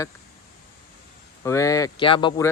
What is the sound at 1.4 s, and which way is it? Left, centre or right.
Speech, centre.